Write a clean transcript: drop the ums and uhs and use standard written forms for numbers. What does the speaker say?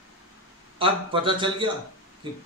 अब पता चल गया कि।